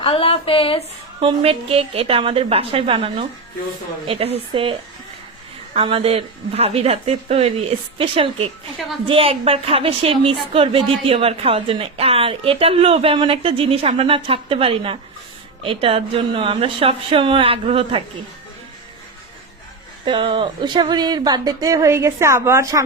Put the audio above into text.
আল্লাহ হাফেজ। Homemade cake, এটা আমাদের বাসায় বানানো। এটা হচ্ছে আমাদের ভাবির হাতে তৈরি স্পেশাল কেক। যে একবার খাবে সে মিস করবে দ্বিতীয়বার খাওয়ার জন্য। আর এটা লোভ এমন একটা জিনিস আমরা না ছাড়তে পারি না, এটার জন্য আমরা সব সময় আগ্রহ থাকি। তো উষাবুড়ির বার্থডেতে হয়ে গেছে আবার।